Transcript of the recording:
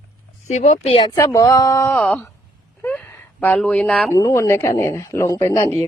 สิบ่เปียกซะบ่ มาลุยน้ำนู่นนะคะเนี่ย ลงไปนั่นอีก